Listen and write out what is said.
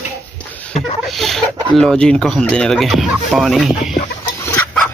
लो जी, इनको हम देने लगे पानी।